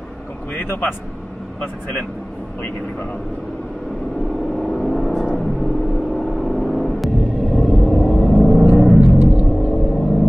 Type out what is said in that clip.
Con cuidadito pasa. Pasa excelente. Oye, qué rico.